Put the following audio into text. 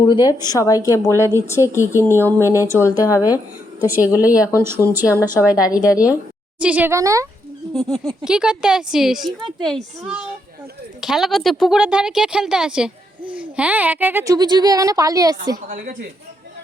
গুরুদেব সবাইকে বলে দিচ্ছে কি কি নিয়ম মেনে চলতে হবে, তো সেগুলোই এখন শুনছি আমরা সবাই দাঁড়িয়ে দাঁড়িয়ে। সেখানে কি করতে আসছিস? কি করতে এসেছিস? খেলা করতে। পুকুরের ধারে কে খেলতে আসে? হ্যাঁ, একা একা চুপি চুপি এখানে পালিয়ে আসছে।